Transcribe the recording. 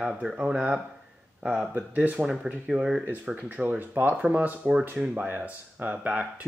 Have their own app, but this one in particular is for controllers bought from us or tuned by us back